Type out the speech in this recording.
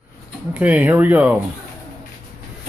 Okay, here we go.